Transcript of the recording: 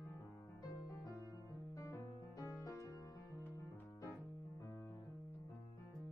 (no speech)